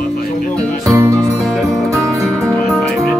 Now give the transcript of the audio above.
Så.